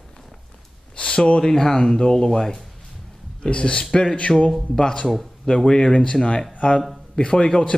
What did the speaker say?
Sword in hand all the way. It's a spiritual battle that we're in tonight. Before you go to